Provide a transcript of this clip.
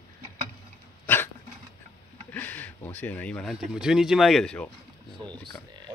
面白いな。今何時？もう12時前でしょ。そうですね。